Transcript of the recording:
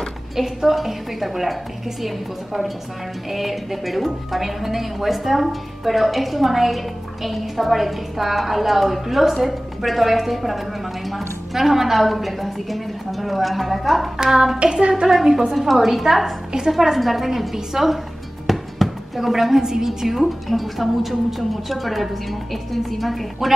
Esto es espectacular. Es que sí, mis cosas favoritas son de Perú. También los venden en West Elm, pero estos van a ir en esta pared que está al lado del closet. Pero todavía estoy esperando que me manden más. No los han mandado completos, así que mientras tanto lo voy a dejar acá. Esta es otra de mis cosas favoritas. Esto es para sentarte en el piso. Lo compramos en CB2. Nos gusta mucho, mucho, mucho, pero le pusimos esto encima, que es una